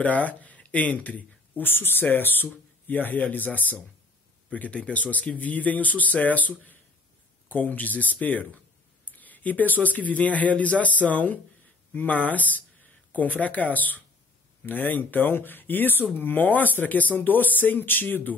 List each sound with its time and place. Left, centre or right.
0.0 s speech: left
1.6 s speech: left